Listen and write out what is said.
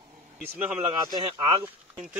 इसमें हम लगाते हैं आग।